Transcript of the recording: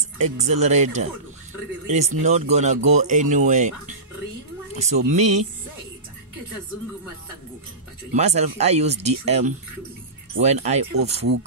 Accelerator is not gonna go anywhere. So me, myself, I use DM when I off hook.